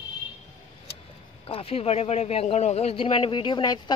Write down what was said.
काफ़ी बड़े बड़े बैंगन हो गए। उस दिन मैंने वीडियो बनाई थी।